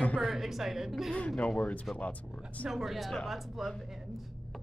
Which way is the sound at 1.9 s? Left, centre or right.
Left.